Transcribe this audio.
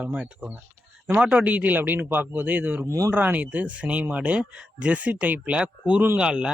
எடுத்துக்கோங்க. இந்த மாட்டோட டீட்டெயில் அப்படின்னு பார்க்கும்போது இது ஒரு மூன்றாணித்து சினை மாடு, ஜெர்சி டைப்பில் குறுங்காலில்.